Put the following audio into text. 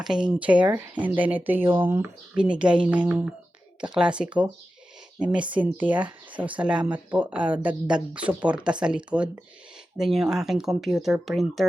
Aking chair. And then ito yung binigay ng kaklase ko ni Miss Cynthia. So salamat po. Dagdag suporta sa likod. Then yung aking computer printer.